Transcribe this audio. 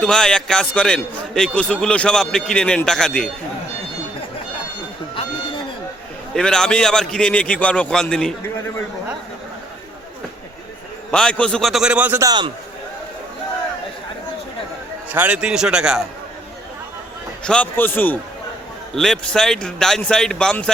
ভাই এক কাজ করেন, এই কচুগুলো সব আপনি কিনে নেন টাকা দিয়ে। এবার আমি আবার কিনে নিয়ে কি করবো কোন দিনই। ভাই কচু কত করে বলছে দাম? 350 টাকা। সব কচু, লেফট সাইড, ডাইন সাইড, বাম সাইড।